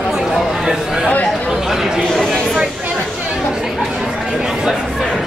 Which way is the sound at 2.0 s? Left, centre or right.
Centre.